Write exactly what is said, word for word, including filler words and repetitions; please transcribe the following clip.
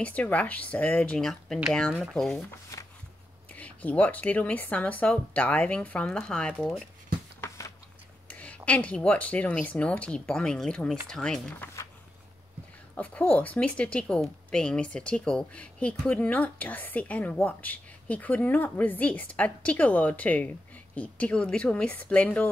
Mister Rush surging up and down the pool. He watched little Miss Somersault diving from the high board. And he watched little Miss Naughty bombing little Miss Tiny. Of course, Mister Tickle being Mister Tickle, he could not just sit and watch. He could not resist a tickle or two. He tickled little Miss Splendor.